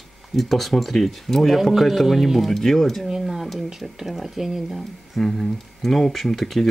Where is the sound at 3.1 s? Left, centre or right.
Centre.